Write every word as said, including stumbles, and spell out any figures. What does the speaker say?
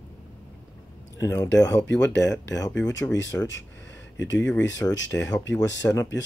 You know, they'll help you with that. They'll help you with your research. You do your research. They help you with setting up your